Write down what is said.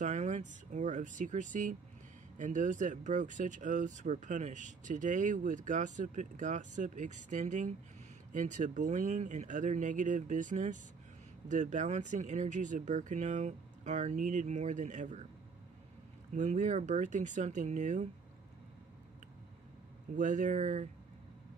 Silence or of secrecy, and those that broke such oaths were punished. Today, with gossip extending into bullying and other negative business, the balancing energies of Berkano are needed more than ever. When we are birthing something new, whether